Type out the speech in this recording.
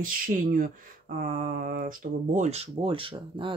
Ощущению, чтобы больше, больше, да.